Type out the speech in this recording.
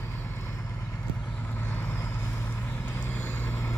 (no speech)